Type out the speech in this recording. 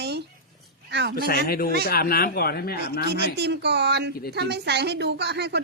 อ้าว ไปใส่ให้ดู ไม่ ไปอาบน้ำก่อนให้แม่อาบน้ำให้ กินไอติมก่อน กินไอติม ถ้าไม่ใส่ให้ดูก็ให้คน